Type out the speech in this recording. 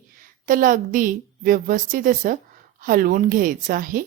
त्याला अगदी व्यवस्थित असं हलवून घ्यायचं आहे.